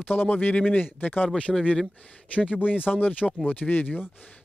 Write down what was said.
Ortalama verimini, dekar başına verim. Çünkü bu insanları çok motive ediyor.